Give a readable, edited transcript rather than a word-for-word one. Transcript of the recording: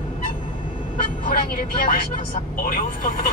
호랑이를 피하고 싶어서. 어려운 스턴트도.